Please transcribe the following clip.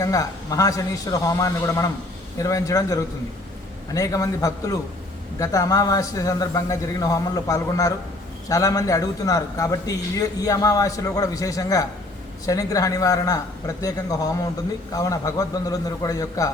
మహాశనీశ్వర హోమాన్ని కూడా మనం నిర్వహించడం జరుగుతుంది. అనేక మంది భక్తులు గత అమావాస్య సందర్భంగా జరిగిన హోమంలో పాల్గొన్నారు. చాలామంది అడుగుతున్నారు. కాబట్టి ఈ అమావాస్యలో కూడా విశేషంగా శనిగ్రహ నివారణ ప్రత్యేకంగా హోమం ఉంటుంది. కావున భగవద్బంధువులందరూ కూడా ఈ యొక్క